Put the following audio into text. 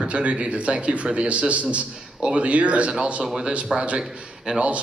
Opportunity to thank you for the assistance over the years and also with this project, and also.